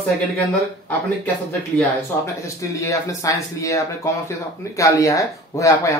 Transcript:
Second के अंदर आपने क्या सब्जेक्ट लिया है। सो आपने SST लिया है, आपने साइंस लिया है, आपने कॉमर्स लिया है, आपने क्या लिया है वह आपका यहाँ।